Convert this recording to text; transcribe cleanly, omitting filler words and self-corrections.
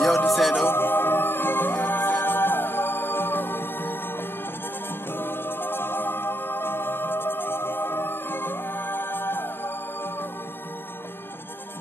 Yo, DeSando.